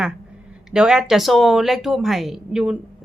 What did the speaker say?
เดี๋ยวแอดจะโชว์เลขธูปให้อยู่